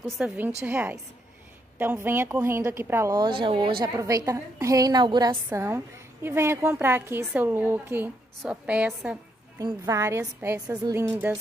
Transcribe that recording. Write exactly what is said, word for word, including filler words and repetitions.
Custa vinte reais. Então venha correndo aqui pra loja hoje, aproveita a reinauguração e venha comprar aqui seu look, sua peça. Tem várias peças lindas.